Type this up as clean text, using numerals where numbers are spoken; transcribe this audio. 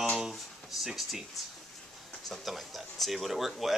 12/16, something like that. See what it work. We'll